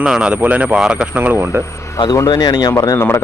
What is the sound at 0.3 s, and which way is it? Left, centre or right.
Speech, right.